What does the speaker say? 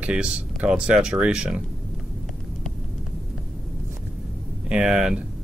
Case called saturation. And